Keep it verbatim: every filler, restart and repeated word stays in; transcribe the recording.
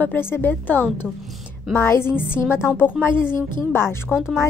Pra perceber tanto, mas em cima tá um pouco mais lisinho que embaixo. Quanto mais